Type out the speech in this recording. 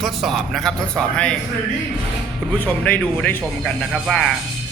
ทดสอบนะครับ ทดสอบให้ คุณผู้ชมได้ดูได้ชมกันนะครับว่า